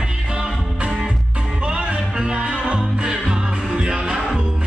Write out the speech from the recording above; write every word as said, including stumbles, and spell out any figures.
O de plano me mande a la tumba.